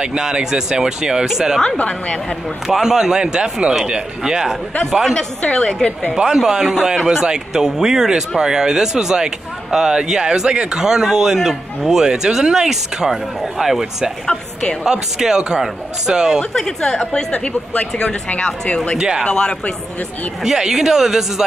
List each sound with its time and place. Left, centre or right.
0.0 s speech: right
1.9 s speech: left
2.7 s speech: centre
5.1 s speech: left
6.1 s speech: centre
14.2 s a woman's voice: centre
14.9 s speech: centre
16.5 s a woman's voice: centre
17.3 s speech: left
18.9 s speech: centre
19.2 s speech: centre
20.4 s speech: centre